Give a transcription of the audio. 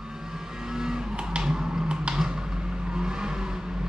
(no speech)